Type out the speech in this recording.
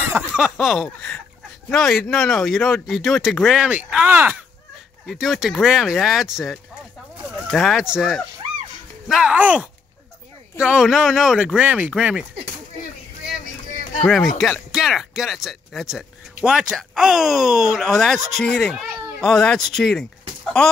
Oh, no, no, you don't. You do it to Grammy. Ah! You do it to Grammy. That's it. That's it. No! Oh! No, no, no, to Grammy, Grammy. Grammy, get her, get her, get her. That's it. That's it. Watch out. Oh, oh, that's cheating. Oh, that's cheating.